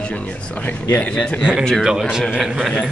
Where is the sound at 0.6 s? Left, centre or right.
Left.